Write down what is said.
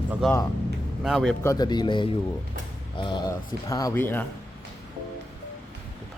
แล้วก็หน้าเว็บก็จะ delay อยู่15 วินะ